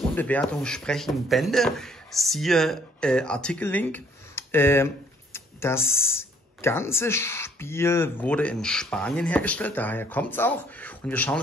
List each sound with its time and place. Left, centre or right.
0.1 s speech: centre
5.8 s speech: centre
6.1 s speech: centre